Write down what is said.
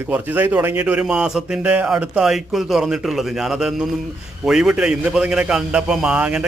കുറച്ച് ദിവസമായി തുടങ്ങിയിട്ട് ഒരു മാസത്തിന്റെ അടുത്തായിക്കും ഇത് തുറന്നിട്ടുള്ളത്. ഞാനതൊന്നും ഒഴിവിട്ടില്ല. ഇന്നിപ്പോൾ ഇങ്ങനെ കണ്ടപ്പോൾ മാങ്ങന്റെ